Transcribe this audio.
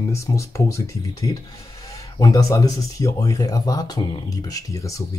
Optimismus, Positivität. Und das alles ist hier eure Erwartung, liebe Stiere, so wie